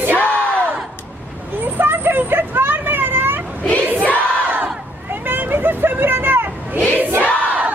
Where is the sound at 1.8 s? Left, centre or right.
Right.